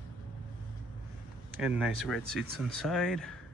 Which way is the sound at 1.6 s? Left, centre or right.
Centre.